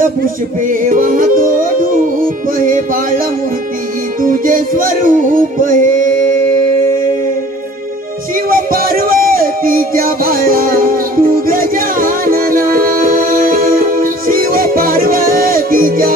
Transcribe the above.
पुष्पे वाहतो धूप हे, बाळमूर्ती तुझे स्वरूप हे. शिव पार्वतीच्या बाळा तू गजानना, शिव पार्वतीच्या.